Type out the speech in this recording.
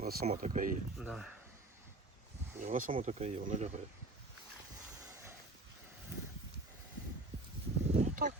Вона сама така є. Да. Вона сама така є, вона лягає. Ну так.